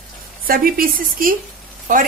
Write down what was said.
सभी पीसेस की। और